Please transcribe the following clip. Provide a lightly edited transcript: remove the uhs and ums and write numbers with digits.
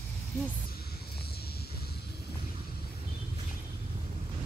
Yes.